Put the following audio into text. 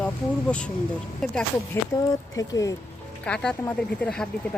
অপূর্ব সুন্দর। দেখো ভেতর থেকে কাটা তোমাদের ভেতরে হাত দিতে পারে।